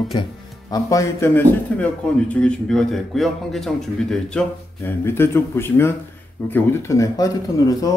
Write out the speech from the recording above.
이렇게 안방이기 때문에 시스템 에어컨 위쪽에 준비가 되어 있고요. 환기창 준비되어 있죠. 예, 밑에 쪽 보시면 이렇게 우드톤에 화이트톤으로 해서